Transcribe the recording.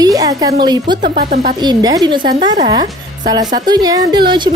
Akan meliput tempat-tempat indah di Nusantara, salah satunya The Lodge.